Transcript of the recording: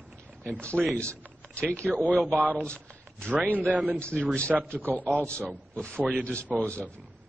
And please, take your oil bottles, drain them into the receptacle also before you dispose of them.